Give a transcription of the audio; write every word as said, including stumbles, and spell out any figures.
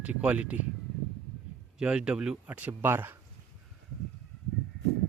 ची quality S W आठशे बारा.